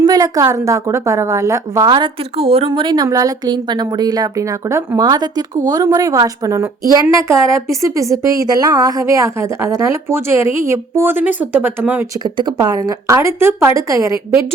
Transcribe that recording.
விளக்கா இருந்தா கூட பரவாயில்ல, வாரத்திற்கு ஒரு முறை நம்மளால க்ளீன் பண்ண முடியல அப்படின்னா கூட மாதத்திற்கு ஒரு முறை வாஷ் பண்ணணும். எண்ணெய் கரை, பிசு பிசுப்பு இதெல்லாம் ஆகவே ஆகாது. அதனால பூஜை அறையை எப்போதுமே சுத்தபத்தமா வச்சுக்கிறதுக்கு பாருங்க. அடுத்து படுக்கை அறை,.